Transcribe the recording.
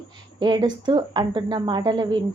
ఏడుస్తూ అంటున్న మాటలు.